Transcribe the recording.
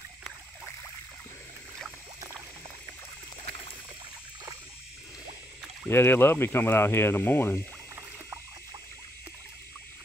Yeah, they love me coming out here in the morning.